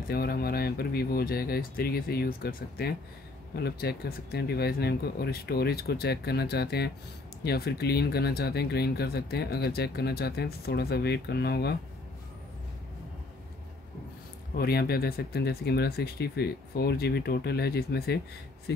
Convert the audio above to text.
और हमारा यहाँ पर वीवो हो जाएगा। इस तरीके से यूज़ कर सकते हैं, मतलब चेक कर सकते हैं डिवाइस नेम को। और स्टोरेज को चेक करना चाहते हैं या फिर क्लीन करना चाहते हैं, क्लीन कर सकते हैं। अगर चेक करना चाहते हैं तो थोड़ा सा वेट करना होगा। और यहाँ पे आप देख सकते हैं जैसे कि मेरा 64 GB total है, जिसमें से।